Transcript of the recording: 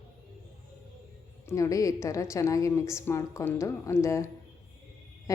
ನೋಡಿ, ಈ ಥರ ಚೆನ್ನಾಗಿ ಮಿಕ್ಸ್ ಮಾಡ್ಕೊಂಡು ಒಂದು.